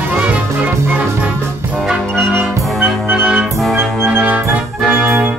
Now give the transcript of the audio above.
(no speech)